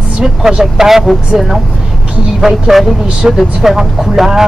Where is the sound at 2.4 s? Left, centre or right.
Centre.